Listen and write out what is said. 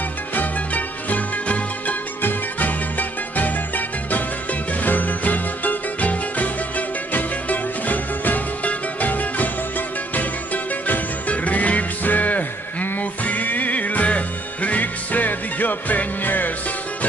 Ρίξε μου φίλε, ρίξε δυο πενιές.